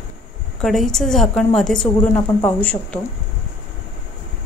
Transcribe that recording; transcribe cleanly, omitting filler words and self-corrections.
कढईचं झाकण मध्येच उघडून आपण पाहू शकतो.